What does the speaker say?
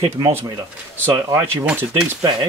Keep a multimeter. So I actually wanted these back.